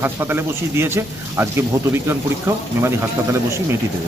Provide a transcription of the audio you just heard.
হাসপাতালে বসিয়ে দিয়েছে। আজকে ভৌত বিজ্ঞান পরীক্ষাও মেমারি হাসপাতালে বসিয়ে মেয়েটি দেবে।